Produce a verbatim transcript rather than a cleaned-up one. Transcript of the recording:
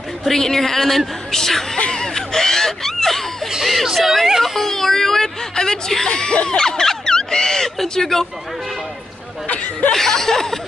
Putting it in your hand and then shoving, shoving the whole Oreo in, and then you, then you go.